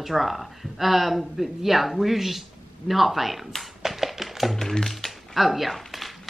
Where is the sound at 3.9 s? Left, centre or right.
Centre.